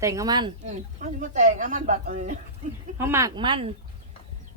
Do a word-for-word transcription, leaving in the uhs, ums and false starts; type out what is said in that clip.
แต่งกับมัน อืมมันสิมาแต่งอ่ะมันบัดเออ เขาหมักมัน